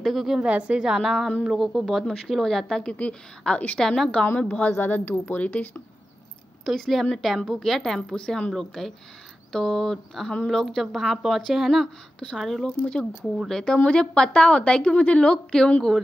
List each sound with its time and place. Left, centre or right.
0.0 s a woman's voice: centre
0.4 s a woman's voice: centre
3.8 s speech: centre
4.4 s a woman's voice: left
6.6 s a woman's voice: centre
12.6 s speech: centre